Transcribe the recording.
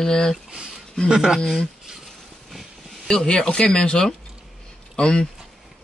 Hier, oké mensen.